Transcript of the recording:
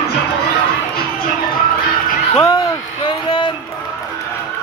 Push, Jaden!